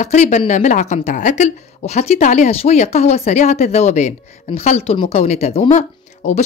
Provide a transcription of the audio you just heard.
تقريبا ملعقة متاع اكل، وحطيت عليها شوية قهوة سريعة الذوبان. نخلطوا المكونات هذوما. وباش.